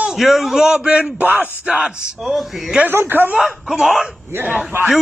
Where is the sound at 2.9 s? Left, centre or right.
Right.